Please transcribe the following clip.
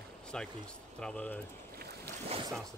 Cyclist, traveler of Sunset.